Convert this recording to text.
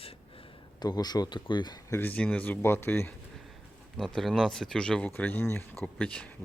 Того, що такої резини зубатої на 13 вже в Україні купити.